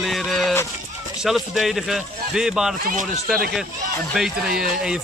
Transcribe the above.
Leren zelf verdedigen, weerbaarder te worden, sterker en beter in je.